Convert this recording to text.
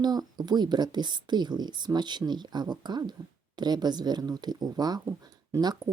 Вибрати стиглий смачний авокадо, треба звернути увагу на